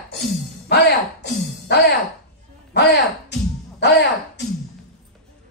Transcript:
Maliat, taliat, maliat, taliat.